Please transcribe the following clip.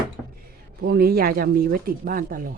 พวกนี้ยายจะมีไว้ติดบ้านตลอด